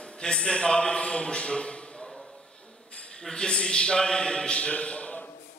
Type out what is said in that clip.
Teste tabi tutulmuştur. Ülkesi işgal edilmiştir.